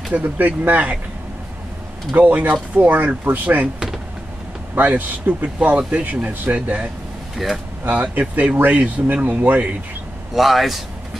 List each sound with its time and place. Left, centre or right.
0.1 s speech: right
2.1 s speech: right
4.7 s speech: right
7.3 s a man's voice: centre
7.8 s speech: right
10.3 s a man's voice: centre